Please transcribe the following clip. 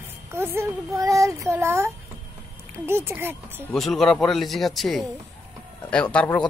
গোসল করার লিচি খাচ্ছি। গোসল করার পরে লিচি খাচ্ছি, তারপরে।